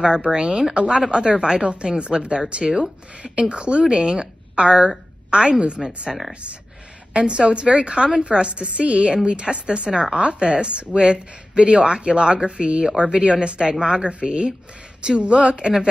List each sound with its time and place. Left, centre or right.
0.0 s a woman's voice: right
6.1 s speech: centre
7.2 s a woman's voice: right
10.2 s a woman's voice: right
10.9 s a woman's voice: right
12.8 s a woman's voice: right